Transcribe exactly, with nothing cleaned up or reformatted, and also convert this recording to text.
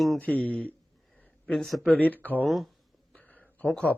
ที่ เป็นสปิริตของ ของครอบ